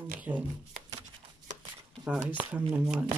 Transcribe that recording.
Thinking about his feminine right now.